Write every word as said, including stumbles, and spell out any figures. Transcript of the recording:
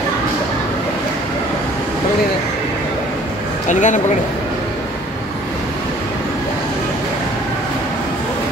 पकड़िए, अनका ने पकड़े।